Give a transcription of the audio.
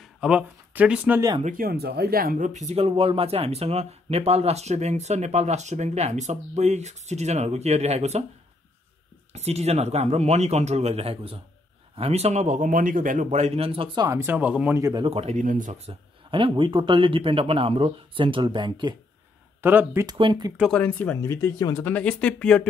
अब ट्रेडिसनल्ली हाम्रो के हुन्छ, अहिले हाम्रो फिजिकल वर्ल्डमा चाहिँ हामीसँग नेपाल राष्ट्र ब्याङ्क छ। नेपाल राष्ट्र ब्याङ्कले हामी सबै सिटिजनहरूको के गरिरहेको छ, सिटिजनहरूको हाम्रो मनी कन्ट्रोल गरिरहेको छ। हामीसँग भएको मनीको भ्यालु बढाइदिन पनि सक्छ, हामीसँग भएको मनीको भ्यालु घटाइदिन पनि सक्छ, होइन? We totally depend upon हाम्रो सेन्ट्रल ब्याङ्क के। तर bitcoin crypto currency भन्ने बित्तिकै के हुन्छ त, यस्तै पियर टु।